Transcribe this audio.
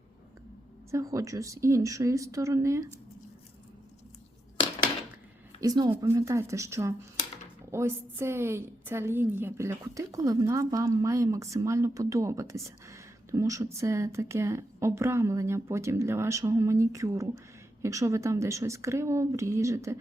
Заходжу з іншої сторони. І знову пам'ятайте, що ось ця лінія біля кутикули, вона вам має максимально подобатися, тому що це таке обрамлення потім для вашого манікюру. Якщо ви там десь щось криво обріжете,